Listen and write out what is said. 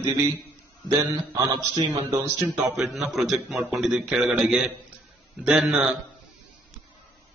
Then on upstream and downstream top head ನ project ಮಾಡ್ಕೊಂಡಿದೀವಿ ಕೆಳಗಡೆಗೆ. Then.